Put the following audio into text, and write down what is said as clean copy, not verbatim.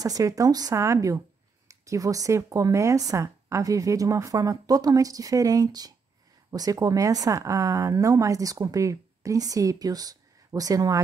A ser tão sábio que você começa a viver de uma forma totalmente diferente. Você começa a não mais descumprir princípios, você não age.